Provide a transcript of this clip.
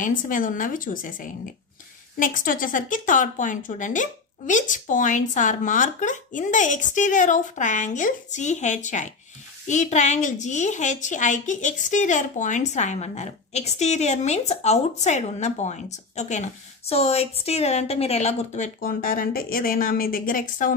Lines మీద ఉన్నవి చూసేసేయండి. నెక్స్ట్ వచ్చేసరికి థర్డ్ పాయింట్ చూడండి. Which points are marked in the exterior of triangle GHI? ఈ triangle జిహెచ్ఐకి exterior points రాయమన్నారు. Exterior means out side ఉన్న పాయింట్స్, ఓకేనా? సో ఎక్స్టీరియర్ అంటే మీరు ఎలా గుర్తుపెట్టుకుంటారంటే ఏదైనా మీ దగ్గర ఎక్స్ట్రా